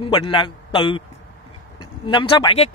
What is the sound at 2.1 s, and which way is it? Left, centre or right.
Speech, left.